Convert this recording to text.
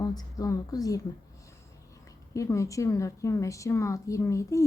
18, 19, 20, 23, 24, 25, 26, 27.